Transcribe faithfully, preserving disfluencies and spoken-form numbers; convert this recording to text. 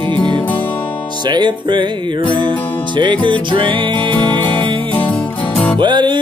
Say a prayer and take a drink. Well,